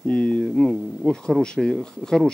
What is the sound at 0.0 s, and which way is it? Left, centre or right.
Speech, centre.